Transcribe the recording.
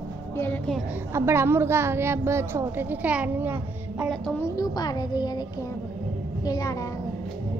ये देखें, अब बड़ा मुर्गा आ गया, अब छोटे की खैर नहीं है। पहले तुम क्यों पा रहे थे? ये देखें, अब ये जा रहा है।